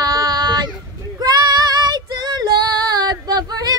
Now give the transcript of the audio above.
Cry to the Lord, but for him.